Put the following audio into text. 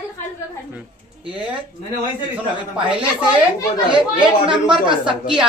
खालू के घर में। ये मैंने वहीं से रिश्ता सुनो, पहले से ये एक नंबर का शक्की।